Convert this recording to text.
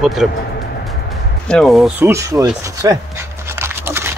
Potrebu. Evo, osušilo je se sve.